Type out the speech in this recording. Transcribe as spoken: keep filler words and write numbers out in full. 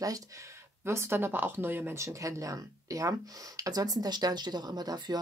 Vielleicht wirst du dann aber auch neue Menschen kennenlernen, ja. Ansonsten, der Stern steht auch immer dafür,